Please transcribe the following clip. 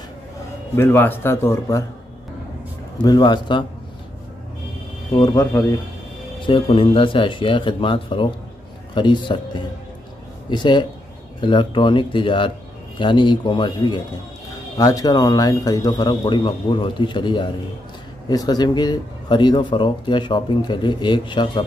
बिलवास्ता तौर पर फ़रीक़ से कुनिंदा से अशिया खिदमात फ़रोख्त ख़रीद सकते हैं। इसे इलेक्ट्रॉनिक तिजारत यानी ई-कॉमर्स भी कहते हैं। आजकल ऑनलाइन ख़रीदो फ़रोख्त बड़ी मकबूल होती चली जा रही है। इस किस्म की ख़रीदो फ़रोख्त या शॉपिंग के लिए एक शख्स।